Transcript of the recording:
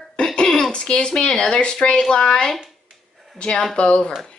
Excuse me, another straight line, jump over.